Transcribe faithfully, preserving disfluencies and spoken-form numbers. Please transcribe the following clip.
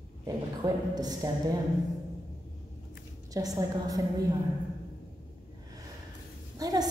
They were quick to step in, just like often we are. Let us